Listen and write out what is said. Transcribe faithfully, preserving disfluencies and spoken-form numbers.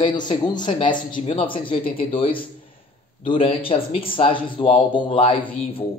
No segundo semestre de mil novecentos e oitenta e dois, durante as mixagens do álbum Live Evil.